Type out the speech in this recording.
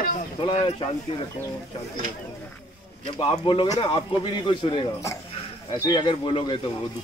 थोड़ा शांति रखो, शांति रखो। जब आप बोलोगे ना, आपको भी नहीं कोई सुनेगा। ऐसे ही अगर बोलोगे तो वो।